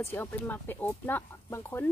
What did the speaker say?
สิเอาไปหมักไปอบเนาะ บางคน